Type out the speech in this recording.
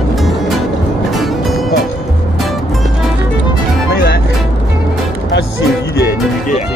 Oh. Look at that. I was just seeing if you did, and you did.